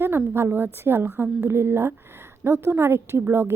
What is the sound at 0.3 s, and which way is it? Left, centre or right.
A woman's voice, right.